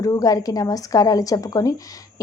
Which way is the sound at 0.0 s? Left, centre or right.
Centre.